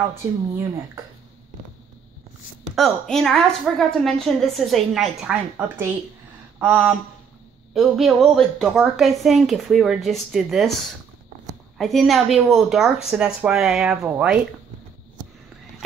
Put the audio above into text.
Out to Munich. Oh, and I also forgot to mention this is a nighttime update. It will be a little bit dark, I think, if we were just to do this. I think that would be a little dark, so that's why I have a light.